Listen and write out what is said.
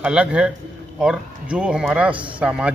अलग है और जो हमारा सामाजिक।